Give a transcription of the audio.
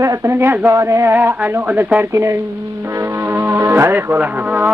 Zare alo terkine. Herê xala.